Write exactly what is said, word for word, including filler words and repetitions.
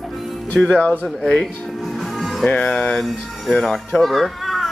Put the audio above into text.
two thousand eight, and in October.